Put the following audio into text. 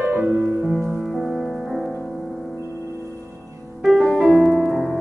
(no speech)